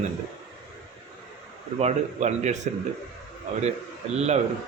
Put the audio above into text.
ഒരുപാട് വളണ്ടിയേഴ്സുണ്ട്. അവർ എല്ലാവരും.